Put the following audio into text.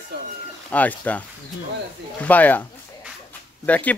Ahí está. Vaya. De aquí.